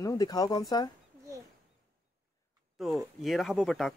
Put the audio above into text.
दिखाओ कौन सा है ये। तो ये रहा वो पटाखा।